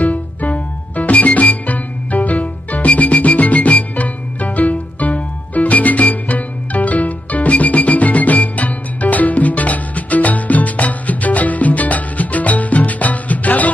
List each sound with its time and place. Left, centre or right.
0.0 s music: left